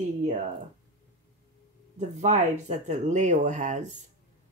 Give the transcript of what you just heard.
The vibes that the Leo has.